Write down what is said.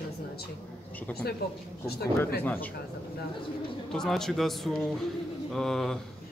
Znači? Što to konkretno znači? Pokazalo, da. To znači da su